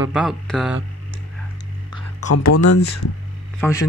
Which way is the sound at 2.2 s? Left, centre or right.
Left.